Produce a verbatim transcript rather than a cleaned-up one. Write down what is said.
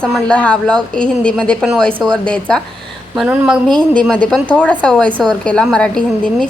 म्हणलं हा ब्लॉग हिंदीमध्ये पण व्हॉइस ओव्हर द्यायचा, म्हणून मग मी हिंदीमध्ये पण थोडासा व्हॉइस ओव्हर केला, मराठी हिंदी मिक्स.